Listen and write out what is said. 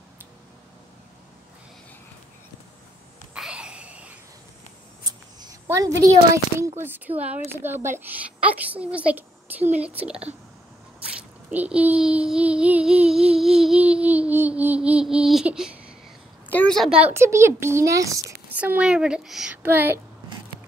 One video I think was 2 hours ago, but actually was like 2 minutes ago. There was about to be a bee nest somewhere, but.